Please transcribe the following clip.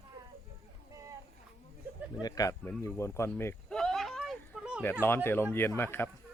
บรรยากาศเหมือนอยู่บนก้อนเมฆ แดดร้อนแต่ลมเย็นมากครับ